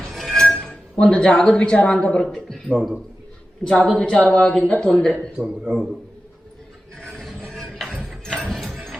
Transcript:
ಒಂದು ಜಾಗದ ವಿಚಾರ ಅಂತ ಬರುತ್ತೆ. ಹೌದು. ಜಾಗದ ವಿಚಾರವಾಗಿಂದ ತೊಂದರೆ. ತೊಂದರೆ, ಹೌದು.